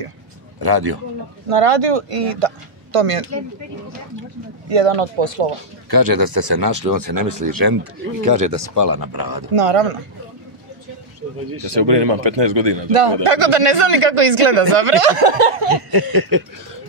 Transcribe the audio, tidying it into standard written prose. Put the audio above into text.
Radio. Na radiju i da, to mi je jedan od poslova. Kaže da ste se našli, on se ne misli ženit i kaže da si pala na bradu. Naravno. Ja se ubrijem, imam 15 godina. Da, tako da ne znam ni kako izgleda zapravo.